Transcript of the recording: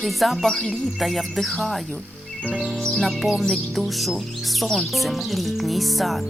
Запах літа я вдихаю, наповнить душу сонцем літній сад.